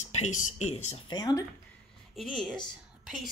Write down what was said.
Piece is, I found it. It is a piece.